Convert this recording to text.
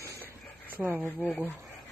Слава богу.